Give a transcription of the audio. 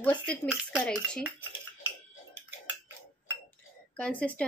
व्यवस्थित मिक्स करायची.